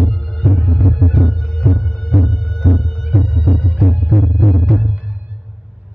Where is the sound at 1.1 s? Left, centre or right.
Left.